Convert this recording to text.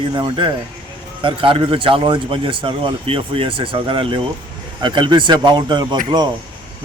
ఏమంటే సార్, కార్మికులు చాలా రోజుల నుంచి పనిచేస్తున్నారు, వాళ్ళు పిఎఫ్ ఈఎస్ఐ సౌకర్యాలు లేవు, అవి కల్పిస్తే బాగుంటుంది పద్ధతిలో.